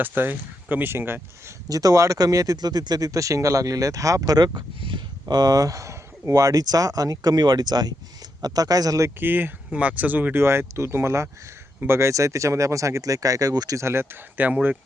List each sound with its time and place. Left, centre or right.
0.0 s speech: right
1.6 s speech: right
5.3 s speech: right
9.0 s speech: right
10.4 s speech: right
13.7 s speech: right